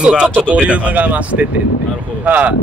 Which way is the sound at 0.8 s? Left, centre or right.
Right.